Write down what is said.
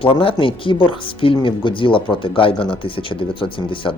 Планетний кіборг з фільмів «Годзіла проти Гайгана» 1972.